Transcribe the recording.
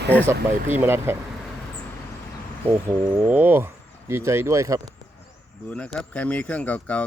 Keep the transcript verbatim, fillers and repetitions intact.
โทรศัพท์ใหม่พี่มนัสครับ โอ้โห ดีใจด้วยครับ ดูนะครับ ใครมีเครื่องเก่าๆ